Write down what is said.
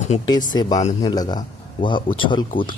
खूंटे से बांधने लगा, वह उछल कूद।